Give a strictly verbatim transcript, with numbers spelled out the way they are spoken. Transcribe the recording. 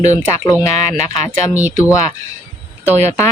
เดิมจากโรงงานนะคะ จะมีตัว Toyota.